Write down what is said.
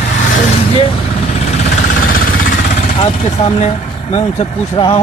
तो लीजिए, आपके सामने मैं उनसे पूछ रहा हूँ।